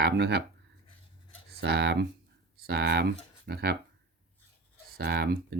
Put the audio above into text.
นะครับ 3 3นะครับ 3เป็น